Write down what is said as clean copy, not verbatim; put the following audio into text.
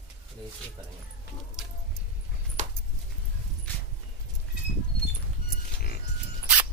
चलिए इसको करेंगे।